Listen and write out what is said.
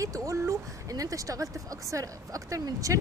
تقول له ان انت اشتغلت في أكتر من شركة.